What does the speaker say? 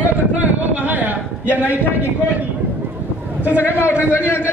Yote tunayoomba haya yanahitaji kodi. Sasa kama Watanzania.